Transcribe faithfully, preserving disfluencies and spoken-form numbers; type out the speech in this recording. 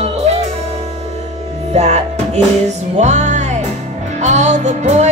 That is why all the boys.